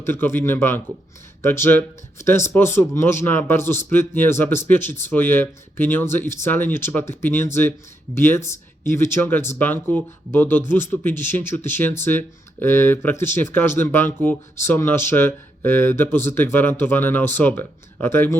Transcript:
Tylko w innym banku. Także w ten sposób można bardzo sprytnie zabezpieczyć swoje pieniądze i wcale nie trzeba tych pieniędzy biec i wyciągać z banku, bo do 250 tysięcy praktycznie w każdym banku są nasze depozyty gwarantowane na osobę. A tak jak